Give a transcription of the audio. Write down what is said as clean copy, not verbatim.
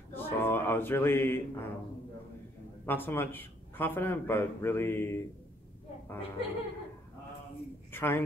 So I was really not so much confident, but really trying.